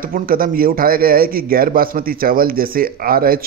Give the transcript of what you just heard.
महत्वपूर्ण कदम ये उठाया गया है कि गैर बासमती चावल जैसे RH